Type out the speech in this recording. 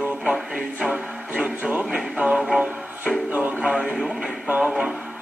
Paticha Sucho Me Bawa Sutto Khayo Me Bawa.